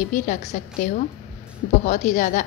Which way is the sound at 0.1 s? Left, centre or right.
Left.